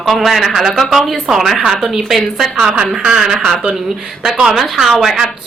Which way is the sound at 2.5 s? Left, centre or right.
Centre.